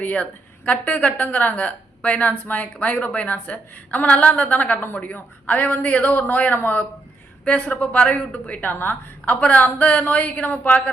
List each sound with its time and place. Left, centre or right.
0.0 s a woman's voice: left